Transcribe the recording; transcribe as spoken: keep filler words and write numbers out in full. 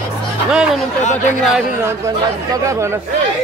Não, não, não tô fazendo live não, tô fazendo live, tô gravando.